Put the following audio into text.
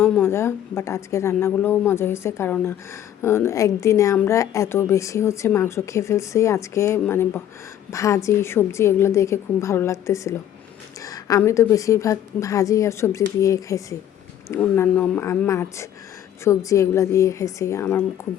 মজা, বাট আজকের রান্নাগুলোও মজা হয়েছে, কারণ একদিনে আমরা এত বেশি হচ্ছে মাংস খেয়ে ফেলছি আজকে, মানে ভাজি সবজি এগুলো দেখে খুব ভালো লাগতেছিল। আমি তো বেশিরভাগ ভাজি আর সবজি দিয়ে খাইছি, অন্যান্য মাছ সবজি এগুলো দিয়ে খাইছি, আমার খুব।